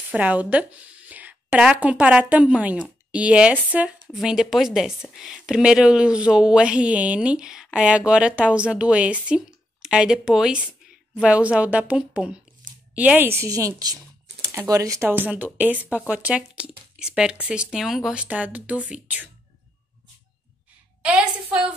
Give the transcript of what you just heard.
Fralda pra comparar tamanho. E essa vem depois dessa. Primeiro ele usou o RN, aí agora tá usando esse. Aí depois vai usar o da Pompom. E é isso, gente. Agora ele está usando esse pacote aqui. Espero que vocês tenham gostado do vídeo. Esse foi o